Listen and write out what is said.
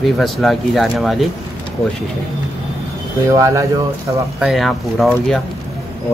फसला की जाने वाली कोशिश है। तो ये वाला जो सबक है यहाँ पूरा हो गया।